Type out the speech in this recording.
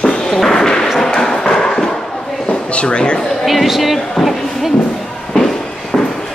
Is she right here? Here's your.